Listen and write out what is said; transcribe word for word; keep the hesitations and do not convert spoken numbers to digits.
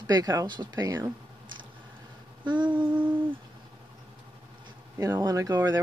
Big House with Pam. Um, you know, want to go over there.